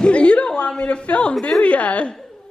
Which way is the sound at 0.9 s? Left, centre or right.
Left.